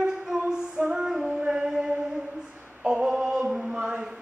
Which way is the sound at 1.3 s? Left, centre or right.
Right.